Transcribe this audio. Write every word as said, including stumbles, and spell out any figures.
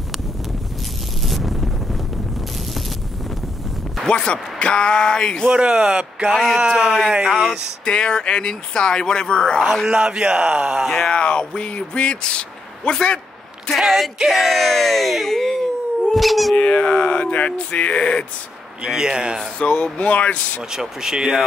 What's up, guys? What up, guys? How you doing out there and inside, whatever? I love ya. Yeah, we reach, what's that? ten K! Yeah, that's it. Thank yeah. you so much. Much appreciated. Yeah.